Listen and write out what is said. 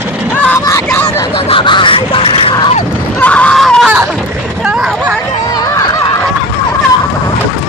Oh my God, this is amazing! Oh my God!